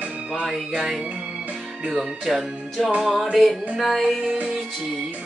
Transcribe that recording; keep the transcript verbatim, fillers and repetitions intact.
Vai gánh đường trần cho đến nay chỉ.